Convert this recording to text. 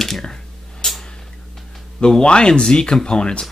Here. The Y and Z components